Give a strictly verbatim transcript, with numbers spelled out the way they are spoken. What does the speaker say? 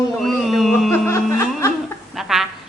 ดูนี่ดู นะคะ